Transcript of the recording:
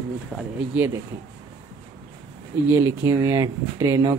दिखा दे। ये देखें, ये लिखी हुई हैं ट्रेनों।